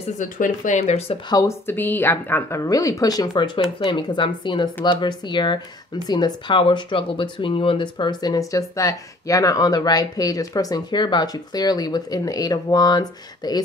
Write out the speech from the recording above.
This is a twin flame. They're supposed to be. I'm really pushing for a twin flame because I'm seeing this lovers here. I'm seeing this power struggle between you and this person. It's just that you're not on the right page. This person care about you clearly within the Eight of Wands. The Ace